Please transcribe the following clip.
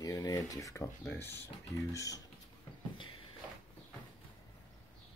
Unit, you've got this views.